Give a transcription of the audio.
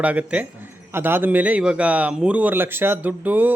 ಆಗುತ್ತೆ. ಅದಾದ ಮೇಲೆ ಇವಾಗ 3.5 ಲಕ್ಷ ದುಡ್ಡು.